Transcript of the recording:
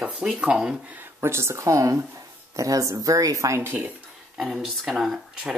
A flea comb, which is a comb that has very fine teeth. And I'm just gonna try to